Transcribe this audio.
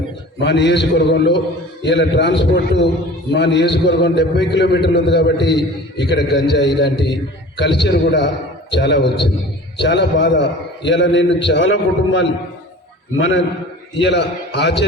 మా నియోజకవర్గంలో ఇలా ట్రాన్స్పోర్టు మా నియోజకవర్గం 70 కిలోమీటర్లు ఉంది కాబట్టి ఇక్కడ గంజాయి ఇలాంటి కల్చర్ కూడా చాలా వచ్చింది. చాలా బాధ. ఇలా నేను చాలా కుటుంబాలు మన ఇలా.